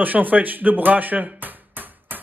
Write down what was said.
Eles são feitos de borracha.